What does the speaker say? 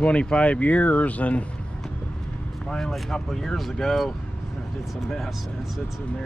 25 years, and finally a couple years ago, it's a mess and it sits in there.